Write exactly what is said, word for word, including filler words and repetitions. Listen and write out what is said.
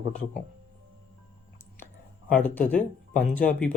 போட்டிருக்கும். அடுத்தது பஞ்சாபி.